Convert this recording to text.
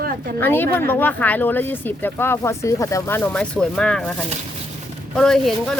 อันนี้เพื่อนบอกว่าขายโลละ20แต่ก็พอซื้อค่ะแต่ว่าหน่อไม้สวยมากนะคะนี่ ก็เลยเห็นก็